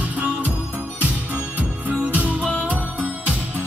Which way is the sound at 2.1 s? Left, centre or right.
Right.